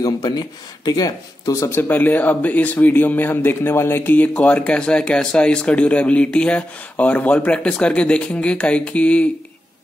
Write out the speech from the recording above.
Company, ठीक है। तो सबसे पहले अब इस वीडियो में हम देखने वाले हैं कि ये कॉर्क कैसा है, कैसा इसका ड्यूरेबिलिटी है, और वॉल प्रैक्टिस करके देखेंगे काहे कि।